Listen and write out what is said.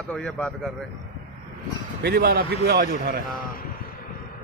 तो ये बात कर रहे हैं। पहली बार आपकी कोई आवाज़ उठा रहा है। हाँ।